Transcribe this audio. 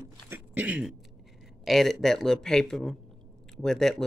Added that little paper where that little